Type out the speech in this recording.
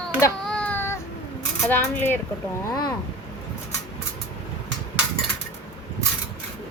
இந்தா, அது ஆன்லேயே இருக்கட்டும்.